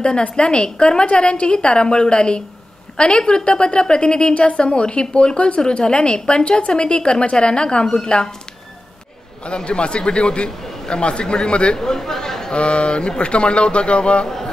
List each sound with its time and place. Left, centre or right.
0.0 s a woman's voice: left
9.7 s a woman's voice: left
11.8 s speech: centre
12.5 s a woman's voice: left